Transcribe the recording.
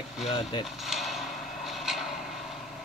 You are dead.